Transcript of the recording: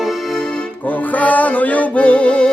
Коханою був.